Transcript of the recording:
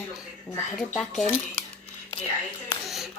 I'm gonna put it back in.